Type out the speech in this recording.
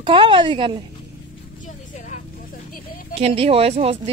Cava, dígale. ¿Quién dijo eso?